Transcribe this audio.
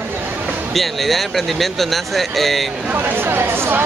Bien, la idea de emprendimiento nace en